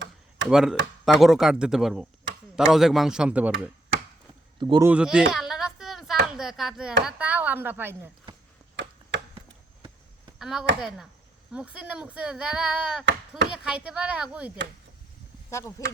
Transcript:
এবার তাগরও কাঠ দিতে পারবো, তারাও যে মাংস আনতে পারবে। তো গরু যদি এই আল্লাহ রাস্তায় চাল দেয় কাটে, হ্যাঁ তাও আমরা পাই না, আমাকেও দেয় না। মুখ চিনে মুখ চিনে যারা থুইয়ে খাইতে পারে হাগুই দেয়। তাকে।